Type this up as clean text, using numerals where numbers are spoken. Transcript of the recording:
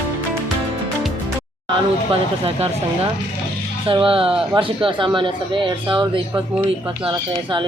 ಹಾಲು ಉತ್ಪಾದಕ ಸಹಕಾರ ಸಂಘ ಸರ್ವ ವಾರ್ಷಿಕ ಸಾಮಾನ್ಯ ಸಭೆ 2023-24ನೇ ಸಾಲಿನ.